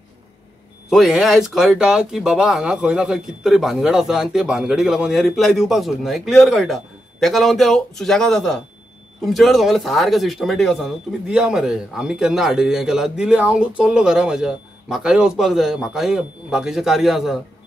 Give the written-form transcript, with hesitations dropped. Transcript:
सो हें आयज कळटा की बाबा हांगा खंय ना खंय कितें तरी भानगड आसा आनी ते भानगडीक लागून हे रिप्लाय दिवपाक सोदना, हें क्लियर कळटा. तेका लागून ते सुशेगाद आसा. तुमचे कडेन सगळें सारकें सिस्टमॅटीक आसा न्हू, तुमी दिया मरे. आमी केन्ना हाड हें केलां दिलें, हांव चल्लो घरा म्हाज्या, म्हाकाय वचपाक जाय, म्हाकाय बाकीचें कार्य आसा.